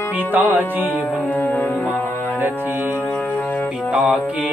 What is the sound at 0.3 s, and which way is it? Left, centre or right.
Music, right.